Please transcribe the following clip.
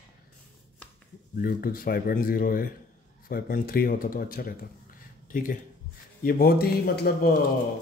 Bluetooth 5.0 है, 5.3 होता तो अच्छा रहता। ठीक है, ये बहुत ही मतलब।